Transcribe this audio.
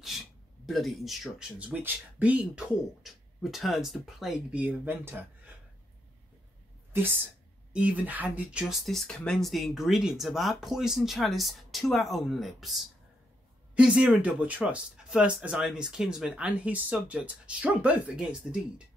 Bloody instructions, which, being taught, returns to plague the inventor. This even-handed justice commends the ingredients of our poison chalice to our own lips. He's here in double trust, first as I am his kinsman and his subject, strong both against the deed.